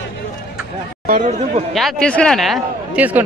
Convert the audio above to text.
Yeah తీసుకున్నానా? తీసుకుంటా.